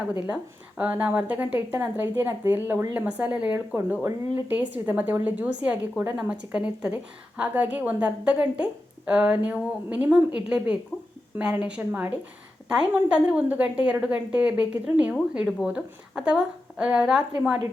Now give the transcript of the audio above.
ಆಗೋದಿಲ್ಲ. ನಾವು ಅರ್ಧ ಗಂಟೆ ಇಟ್ಟ ನಂತರ ಇದೇನಾಗ್ತದೆ, ಎಲ್ಲ ಒಳ್ಳೆ ಮಸಾಲೆ ಎಲ್ಲ ಎಳ್ಕೊಂಡು ಒಳ್ಳೆ ಟೇಸ್ಟ್ ಇರ್ತದೆ ಮತ್ತು ಒಳ್ಳೆ ಜ್ಯೂಸಿಯಾಗಿ ಕೂಡ ನಮ್ಮ ಚಿಕನ್ ಇರ್ತದೆ. ಹಾಗಾಗಿ ಒಂದು ಅರ್ಧ ಗಂಟೆ ನೀವು ಮಿನಿಮಮ್ ಇಡಲೇಬೇಕು ಮ್ಯಾರಿನೇಷನ್ ಮಾಡಿ. ಟೈಮ್ ಉಂಟಂದರೆ 1 ಗಂಟೆ 2 ಗಂಟೆ ಬೇಕಿದ್ದರೂ ನೀವು ಇಡ್ಬೋದು, ಅಥವಾ ರಾತ್ರಿ ಮಾಡಿ.